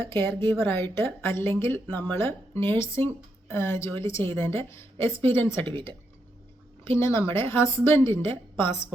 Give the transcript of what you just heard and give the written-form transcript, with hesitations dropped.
Care ഗീവറായിട്ട് അല്ലെങ്കിൽ നമ്മൾ nursing ജോലി ചെയ്തതിന്റെ എക്സ്പീരിയൻസ് സർട്ടിഫിക്കറ്റ്, പിന്നെ നമ്മുടെ ഹസ്ബൻഡിന്റെ പാസ്പോർട്ട്.